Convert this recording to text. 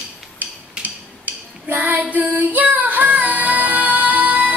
Right to your heart.